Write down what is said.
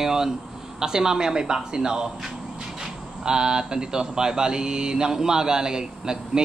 Ngayon, kasi mamaya may vaccine ako. At nandito ako sa bahay. Bali, ng umaga, nag